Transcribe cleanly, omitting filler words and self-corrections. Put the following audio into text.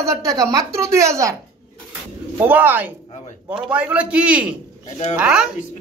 টাকা, মাত্র 2000। ও ভাই, বড় ভাই, এগুলো কি? হ্যাঁ?